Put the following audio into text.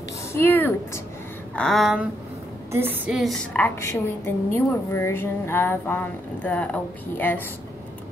Cute. This is actually the newer version of the LPS.